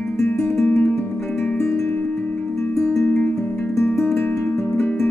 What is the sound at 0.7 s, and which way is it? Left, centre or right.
Music, left.